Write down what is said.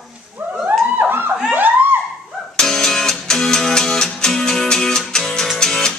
(no speech)